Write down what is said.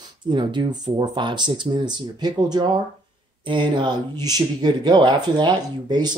You know, do 4, 5, 6 minutes in your pickle jar, and you should be good to go. After that, you